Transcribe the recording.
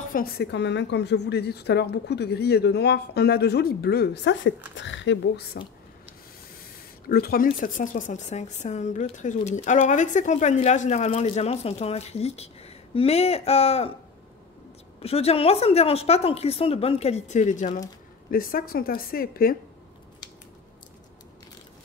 Foncé quand même, hein, comme je vous l'ai dit tout à l'heure, beaucoup de gris et de noir. On a de jolis bleus. Ça, c'est très beau, ça. Le 3765, c'est un bleu très joli. Alors, avec ces compagnies-là, généralement, les diamants sont en acrylique. Mais, je veux dire, moi, ça ne me dérange pas tant qu'ils sont de bonne qualité, les diamants. Les sacs sont assez épais.